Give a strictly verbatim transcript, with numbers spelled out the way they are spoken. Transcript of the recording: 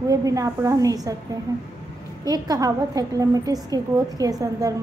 हुए बिना आप रह नहीं सकते हैं। एक कहावत है क्लेमेटिस के ग्रोथ के संदर्भ।